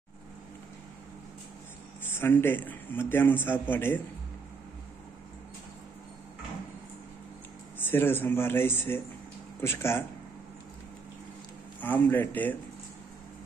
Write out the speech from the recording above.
Sunday மத்தியானம் சாப்பாடு, சீரக சம்பா ரைஸு, குஷ்கா, ஆம்லேட்டு.